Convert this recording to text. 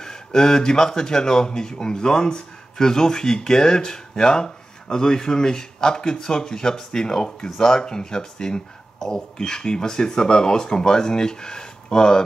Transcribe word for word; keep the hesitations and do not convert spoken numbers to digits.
Äh, die macht das ja noch nicht umsonst für so viel Geld, ja. Also ich fühle mich abgezockt, ich habe es denen auch gesagt und ich habe es denen auch geschrieben. Was jetzt dabei rauskommt, weiß ich nicht. Aber